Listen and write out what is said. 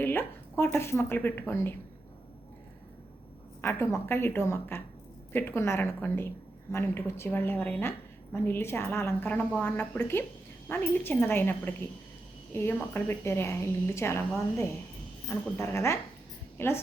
Quarters మొక్కలు పెట్టుకోండి. అటు మొక్క ఇటు మొక్క పెట్టుకున్నారనుకోండి, మన ఇంటికి వచ్చే వాళ్ళు ఎవరైనా మన ఇల్లు చాలా అలంకరణ బాగున్నప్పటికీ, మన ఇల్లు చిన్నదైనప్పటికీ ఏ మొక్కలు పెట్టారే, ఇల్లు చాలా బాగుంది అనుకుంటారు కదా. ఇలా.